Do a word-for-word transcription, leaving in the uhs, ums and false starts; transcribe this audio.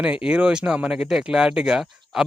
ఈ రోజున మనకైతే క్లారిటీగా.